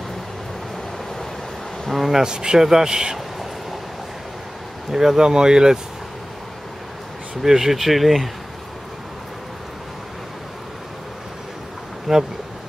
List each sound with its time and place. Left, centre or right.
1.9 s speech: centre
2.2 s speech: right
4.9 s speech: centre
7.4 s speech: centre
12.1 s speech: centre